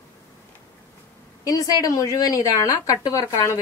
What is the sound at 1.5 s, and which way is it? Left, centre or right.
A woman's voice, left.